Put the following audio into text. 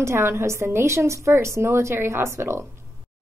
Town hosts the nation's first military hospital.